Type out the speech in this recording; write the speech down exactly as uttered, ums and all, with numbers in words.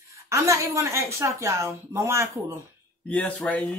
I'm not even gonna act shocked, y'all. My wine cooler. Yes, right. And you